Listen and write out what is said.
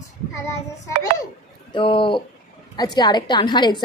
তো আজকে আরেকটা আনহার।